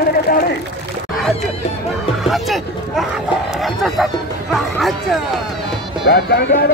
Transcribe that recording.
Kembali. Datang.